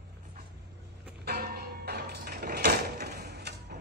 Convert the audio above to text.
(no speech)